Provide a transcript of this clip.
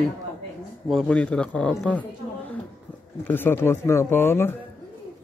Bola bonita da Copa. O pessoal tá mostrando a bola.